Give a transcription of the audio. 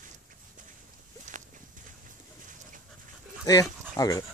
Yeah, I'll get it.